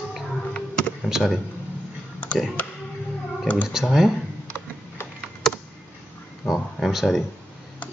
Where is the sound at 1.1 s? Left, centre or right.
Centre.